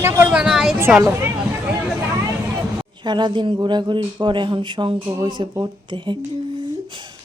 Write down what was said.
চলো। সারাদিন ঘোরাঘুরির পর এখন শঙ্খ বইছে পড়তে।